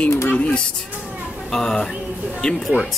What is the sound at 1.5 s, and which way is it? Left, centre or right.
Speech, centre.